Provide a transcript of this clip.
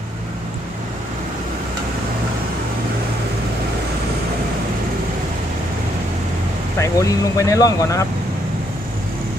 ใส่โอลิงลงไปในร่องก่อนนะครับ